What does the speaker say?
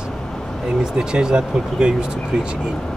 And it's the church that Paul Kruger used to preach in.